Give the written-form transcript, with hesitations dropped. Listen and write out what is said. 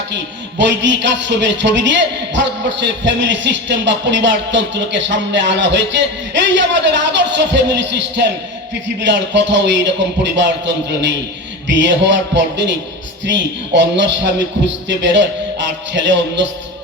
কি বৈদিক আশ্রমের ছবি দিয়ে ভারতবর্ষের ফ্যামিলি সিস্টেম বা পরিবারতন্ত্রকে সামনে আনা হয়েছে। এই আমাদের আদর্শ ফ্যামিলি সিস্টেম। পৃথিবীর আর কোথাও এইরকম পরিবারতন্ত্র নেই। বিয়ে হওয়ার পরদিনই স্ত্রী অন্য স্বামী খুঁজতে বেরোয় আর ছেলে অন্য।